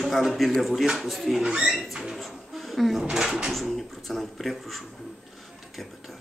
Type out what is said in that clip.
Чекали біля воріт постійно, це, що на роботі дуже мені про це навіть прикро, що було таке питання.